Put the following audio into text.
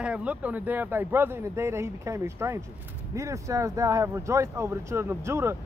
Have looked on the day of thy brother in the day that he became a stranger. Neither shalt thou have rejoiced over the children of Judah.